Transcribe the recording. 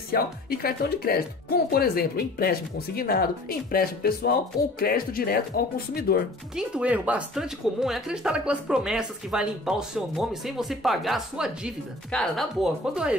E cartão de crédito, como por exemplo, empréstimo consignado, empréstimo pessoal ou crédito direto ao consumidor. Quinto erro bastante comum é acreditar naquelas promessas que vai limpar o seu nome sem você pagar a sua dívida. Cara, na boa, quando